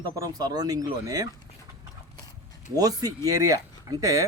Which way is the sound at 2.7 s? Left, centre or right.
Right.